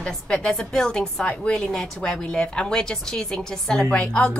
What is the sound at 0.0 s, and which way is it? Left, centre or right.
A woman's voice, centre.